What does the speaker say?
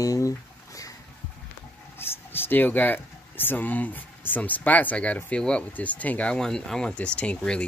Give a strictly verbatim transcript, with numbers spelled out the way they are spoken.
Still got some some spots I gotta fill up with this tank. I want I want this tank really.